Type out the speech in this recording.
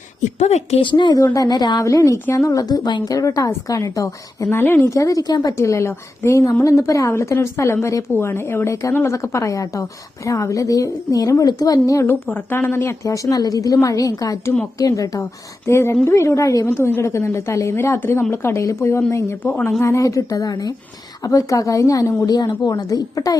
ഇപ്പൊ വെക്കേഷൻ ആയതുകൊണ്ട് തന്നെ രാവിലെ എണീക്കുക എന്നുള്ളത് ഭയങ്കര ഒരു ടാസ്ക്കാണ് കേട്ടോ. എന്നാലും എണീക്കാതിരിക്കാൻ പറ്റില്ലല്ലോ. ദേ നമ്മൾ ഇന്നിപ്പോൾ രാവിലെ തന്നെ ഒരു സ്ഥലം വരെ പോവാണ്. എവിടേക്കാന്നുള്ളതൊക്കെ പറയാട്ടോ. അപ്പൊ രാവിലെ ദേ നേരം വെളുത്ത് വന്നേ ഉള്ളൂ. പുറത്താണെന്നുണ്ടെങ്കിൽ അത്യാവശ്യം നല്ല രീതിയിൽ മഴയും കാറ്റും ഒക്കെ ഉണ്ട് കേട്ടോ. ദേ രണ്ടുപേരും കൂടെ അഴിയുമ്പോൾ തൂങ്ങി കിടക്കുന്നുണ്ട്. തലേന്ന് രാത്രി നമ്മൾ കടയിൽ പോയി വന്നു കഴിഞ്ഞപ്പോൾ ഉണങ്ങാനായിട്ട് ഇട്ടതാണ്. അപ്പോൾ ഇക്കാക്കായും ഞാനും കൂടിയാണ് പോണത്. ഇപ്പൊ ടൈം.